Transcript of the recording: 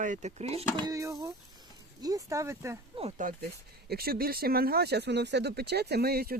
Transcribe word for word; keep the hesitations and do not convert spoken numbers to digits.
Кришкою його і ставите, ну, так десь. Якщо більший мангал, зараз воно все допечеться, ми сюди.